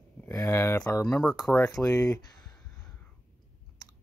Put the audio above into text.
And if I remember correctly,